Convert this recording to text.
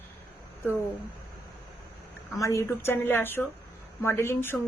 তো আমার ইউটিউব চ্যানেলে আসো, মডেলিং।